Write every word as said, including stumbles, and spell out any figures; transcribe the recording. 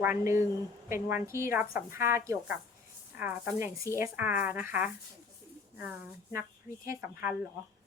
วันหนึ่งเป็นวันที่รับสัมภาษณ์เกี่ยวกับ ตำแหน่ง ซี เอส อาร์ นะคะ นักวิเทศสัมพันธ์เหรอ